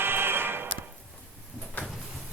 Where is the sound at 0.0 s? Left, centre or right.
Right.